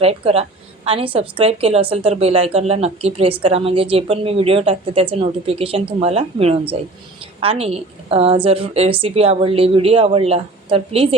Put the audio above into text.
करा आणि सबस्क्राईब केलं असेल तर बेल आयकॉनला नक्की प्रेस करा, म्हणजे जे पण मी व्हिडिओ टाकते त्याचं नोटिफिकेशन तुम्हाला मिळून जाईल. आणि जर रेसिपी आवडली, व्हिडिओ आवडला तर प्लीज.